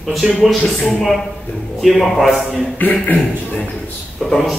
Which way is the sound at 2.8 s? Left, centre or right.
Left.